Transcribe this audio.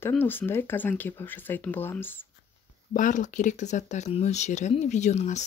Осындай казан кебаб жасайтын боламыз. Барлық керекті заттардың мөлшерін видеоның.